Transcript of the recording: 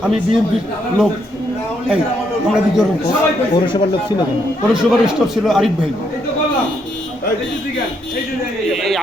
আমি বিএনপির লোক, এই আমরা বিতরণ। পৌরসভার লোক ছিল কেন? পৌরসভার স্টাফ ছিল আরিফ ভাই। এই।